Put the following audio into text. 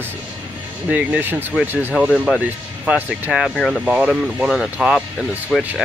The ignition switch is held in by the plastic tab here on the bottom and one on the top, and the switch